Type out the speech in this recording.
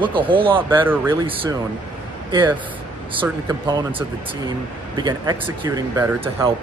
Look a whole lot better really soon if certain components of the team begin executing better to help.